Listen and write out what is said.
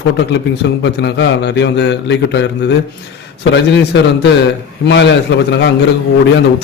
Photo கிளிப்பிங்ஸும் பார்த்தீங்கன்னாக்கா நிறைய வந்து league out ஆகிருந்தது. So Rajini sir வந்து ஹிமாலயாஸில் பார்த்தீங்கன்னாக்கா அங்கே இருக்கக்கூடிய அந்த.